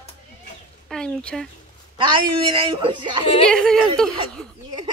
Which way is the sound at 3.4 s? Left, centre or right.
Centre.